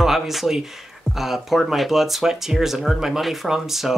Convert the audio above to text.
Obviously poured my blood, sweat, tears, and earned my money from. So.